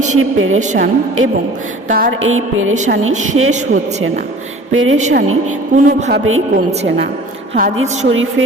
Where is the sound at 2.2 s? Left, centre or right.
Right.